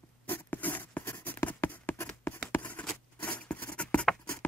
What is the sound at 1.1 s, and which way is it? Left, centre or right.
Writing, left.